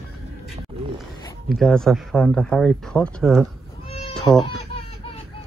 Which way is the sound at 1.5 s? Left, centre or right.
Centre.